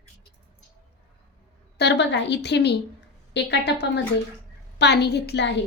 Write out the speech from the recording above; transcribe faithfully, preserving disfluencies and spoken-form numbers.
तर बघा, इथे मी एका टपामध्ये पाणी घेतलं आहे.